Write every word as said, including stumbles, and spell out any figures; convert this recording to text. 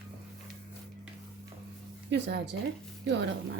Güzelce yoğuralım.